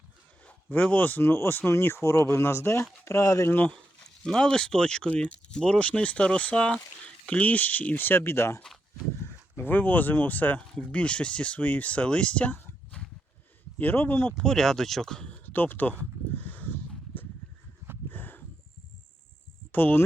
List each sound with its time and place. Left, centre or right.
0.7 s speech: left
1.2 s speech: left
1.7 s speech: left
4.3 s speech: centre; by 8.6 s left
9.2 s speech: left
10.8 s speech: left
11.6 s speech: left
13.0 s horse: centre
13.7 s speech: left
14.3 s speech: centre
15.4 s speech: left
16.4 s a sound: left
18.1 s a sound: left
19.7 s speech: left